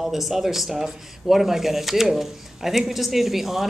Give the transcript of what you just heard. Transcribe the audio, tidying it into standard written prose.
All this other stuff. What am I going to do? I think we just need to be honest.